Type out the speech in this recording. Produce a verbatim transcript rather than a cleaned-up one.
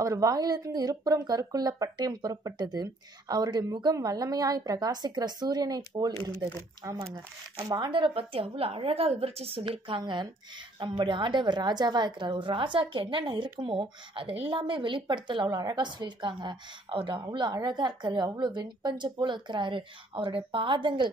அவர் வாயிலிருந்து இருபுறம் கருக்குள்ள பட்டயம் புறப்பட்டது. அவருடைய முகம் வல்லமையாய் பிரகாசிக்கிற சூரியனைப் போல் இருந்தது. ஆமாங்க, நம்ம ஆண்டவரை பற்றி அவ்வளோ அழகாக விவரித்து சொல்லியிருக்காங்க. நம்முடைய ஆண்டவர் ராஜாவாக இருக்கிறார். ஒரு ராஜாக்கு என்னென்ன இருக்குமோ அது எல்லாமே வெளிப்படுத்தல் அவ்வளோ அழகாக சொல்லியிருக்காங்க. அவர் அவ்வளோ அழகாக இருக்காரு, அவ்வளோ வெண்பஞ்சு போல் இருக்கிறாரு. அவருடைய பாதங்கள்.